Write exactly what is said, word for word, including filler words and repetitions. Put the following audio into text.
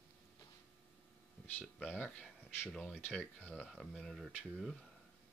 You sit back. It should only take uh, a minute or two.